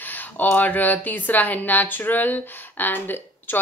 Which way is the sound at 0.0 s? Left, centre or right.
Left.